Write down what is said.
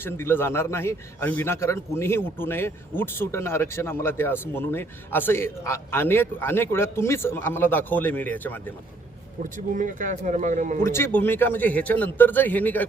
दिलं जाणार नाही आणि विनाकारण कुणीही उठू नये, उठसूट आणि आरक्षण आम्हाला द्या असं म्हणू नये. असं अनेक अनेक वेळा तुम्हीच आम्हाला दाखवले मीडियाच्या माध्यमातून. पुढची भूमिका काय असणार आहे मागण्या म्हणून? पुढची भूमिका म्हणजे ह्याच्यानंतर जर ह्यांनी काय